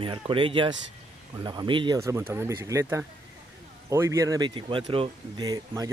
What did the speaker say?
Caminar con ellas, con la familia, otros montando en bicicleta. Hoy viernes 24 de mayo.